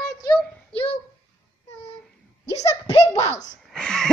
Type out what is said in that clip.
You suck pig balls.